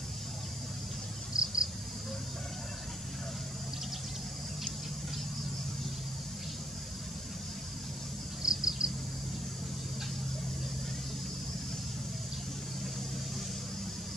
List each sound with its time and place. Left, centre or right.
1.3 s cricket: right
8.4 s insect: right